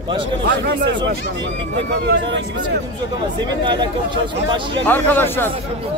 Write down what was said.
Başkanım, şimdi sezon bitti, ligde kalıyoruz. Herhangi bir sıkıntımız yok ama zeminle alakalı çalışma başlayacak. Arkadaşlar.